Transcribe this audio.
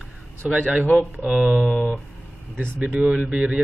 So guys, I hope this video will be really